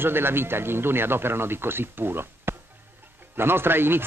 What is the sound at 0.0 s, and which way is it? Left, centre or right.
Speech, right.